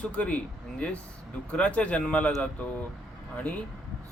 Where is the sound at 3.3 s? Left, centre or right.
Left.